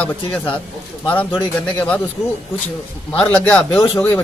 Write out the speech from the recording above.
बच्चे के साथ माराम थोड़ी करने के बाद उसको कुछ मार लग गया, बेहोश हो गई।